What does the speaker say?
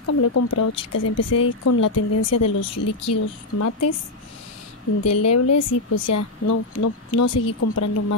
Nunca me lo he comprado, chicas. Empecé con la tendencia de los líquidos mates indelebles y pues ya no seguí comprando más.